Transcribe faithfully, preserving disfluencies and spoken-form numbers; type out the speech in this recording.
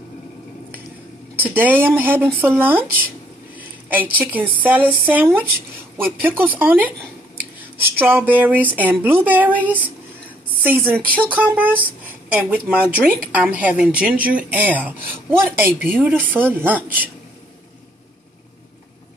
Today I'm having for lunch a chicken salad sandwich with pickles on it, strawberries and blueberries, seasoned cucumbers, and with my drink, I'm having ginger ale. What a beautiful lunch.